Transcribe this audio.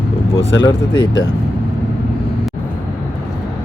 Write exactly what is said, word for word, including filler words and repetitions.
കുബൂസെല്ലാം എടുത്ത് തീറ്റ.